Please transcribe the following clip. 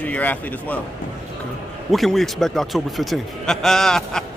Your athlete as well. Okay. What can we expect October 15th?